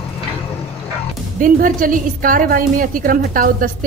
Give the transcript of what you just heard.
दिन भर चली इस कार्रवाई में अतिक्रमण हटाओ दस्ते।